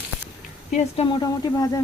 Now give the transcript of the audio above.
পেঁয়াজটা মোটামুটি ভাজা।